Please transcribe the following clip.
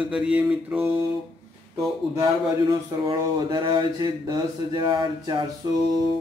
કરીએ મિત્રો, તો ઉધાર બાજુનો સરવાળો વધારે આવે છે 10,400.